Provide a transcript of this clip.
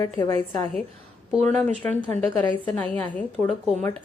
ठेवायचं आहे. पूर्ण मिश्रण थंड करायचं नाही आहे, थोडं कोमट.